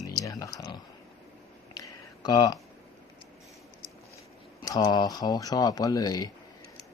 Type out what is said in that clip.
นี้นะระฆัง ก็ พอเขาชอบก็เลย